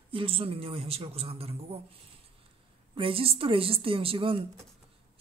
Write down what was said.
1주소 명령어 형식을 구성한다는 거고, 레지스터 레지스터 형식은